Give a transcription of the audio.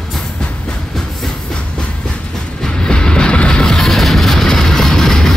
(no speech)